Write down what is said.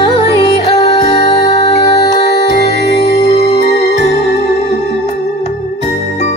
Anh.